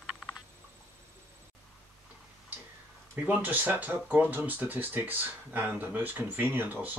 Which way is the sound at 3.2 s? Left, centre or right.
Right.